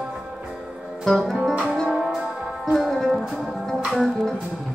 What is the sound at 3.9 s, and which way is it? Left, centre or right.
Music, centre.